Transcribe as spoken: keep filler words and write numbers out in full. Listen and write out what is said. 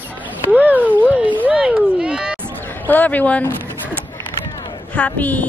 Woo, woo, woo. Hello everyone. Happy